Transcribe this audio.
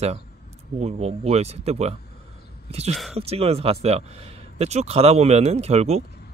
오, 뭐야, 새떼 뭐야. 이렇게 쭉 찍으면서 갔어요. 근데 쭉 가다 보면은 결국